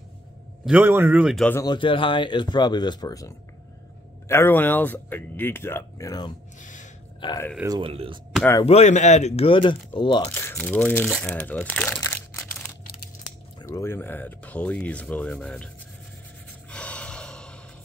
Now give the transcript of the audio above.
The only one who really doesn't look that high is probably this person. Everyone else geeked up, you know. It is what it is. All right, William Ed, good luck. William Ed, let's go. William Ed, please, William Ed.